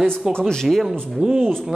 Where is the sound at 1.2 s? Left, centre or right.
Right.